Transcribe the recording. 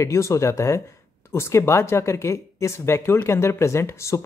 Reduce हो जाता है, उसके बाद जाकर के इस वैक्यूल के अंदर प्रेजेंट।